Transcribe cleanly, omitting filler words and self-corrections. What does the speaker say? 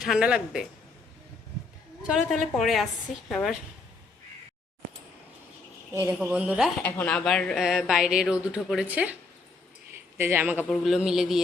ঠান্ডা লাগবে। চলো তাহলে পরে আসছি আবার। এই দেখো বন্ধুরা, এখন আবার বাইরে রোদ উঠে পড়েছে, জামা কাপড়গুলো মিলে দিয়ে।